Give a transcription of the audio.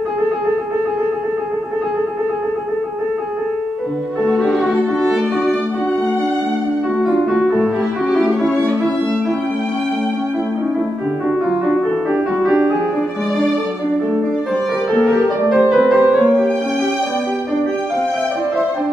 (no speech)